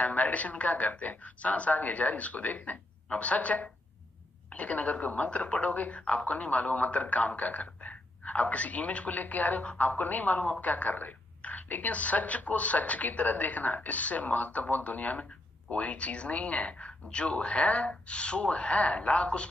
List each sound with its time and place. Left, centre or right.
0.0 s a woman's voice: left